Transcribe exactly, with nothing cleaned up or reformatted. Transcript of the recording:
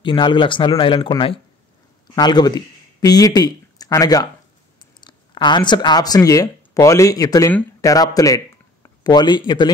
ఈ నాలుగు లక్షణాలు నైలాన్కు ఉన్నాయి. నాలుగవది పీఈటీ అనగా? Answer option A polyethylene terephthalate. Polyethylene.